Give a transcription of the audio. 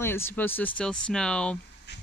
It's supposed to still snow.